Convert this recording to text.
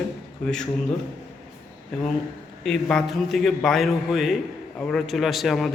খুবই সুন্দর। এবং এই বাথরুম থেকে বাইরে হয়ে আমরা চলে আসছি আমাদের।